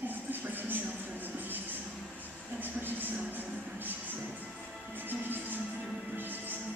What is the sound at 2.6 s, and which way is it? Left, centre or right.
Music, right.